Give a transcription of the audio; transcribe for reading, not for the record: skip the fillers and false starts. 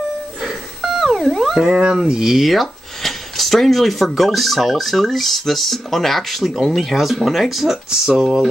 And yep. Strangely for ghost houses, this one actually only has one exit, so